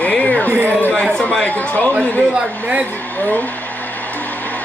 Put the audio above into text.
Air, bro. Like somebody controlling it. Like magic, bro.